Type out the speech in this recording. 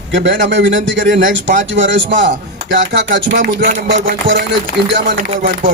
કે બેન, અમે વિનંતી કરીએ નેક્સ્ટ 5 વર્ષમાં કે આખા કચ્છમાં મુન્દ્રા નંબર 1 પર હોય ને ઇન્ડિયામાં નંબર 1 પર.